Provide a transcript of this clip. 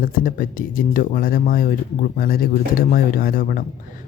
പറ്റി ജിന്റോ വളരെ ഗുരുതരമായ ഒരു ആരോപണം.